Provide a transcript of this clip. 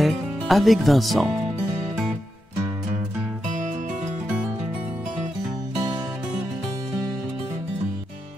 Avec Vincent.